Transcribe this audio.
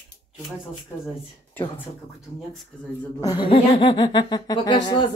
Что хотел сказать? Чё? Хотел какой-то умняк сказать, забыл. Пока шла.